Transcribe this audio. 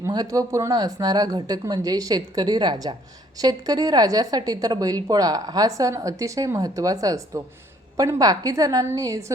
महत्त्वपूर्ण असणारा घटक म्हणजे शेतकरी राजा. शेतकरी राजासाठी तर बैलपोळा हा सण अतिशय महत्त्वाचा असतो. पण बाकी जणांनी.